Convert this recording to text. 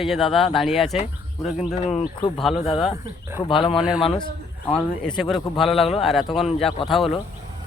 এই যে দাদা দাঁড়িয়ে আছে, পুরো কিন্তু খুব ভালো দাদা, খুব ভালো মনের মানুষ। আমার এসে করে খুব ভালো লাগলো। আর এতক্ষণ যা কথা হলো।